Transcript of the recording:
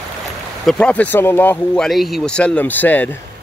The Prophet sallallahu alaihi wasallam said,